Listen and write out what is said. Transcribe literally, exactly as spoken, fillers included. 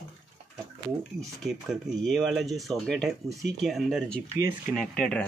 आपको स्केप करके ये वाला जो सॉकेट है उसी के अंदर G P S connected रहता।